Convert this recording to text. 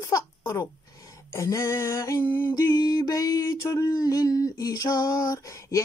الفأر: أنا عندي بيت للإيجار.